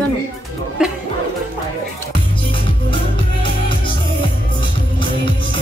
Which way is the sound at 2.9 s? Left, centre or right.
Centre.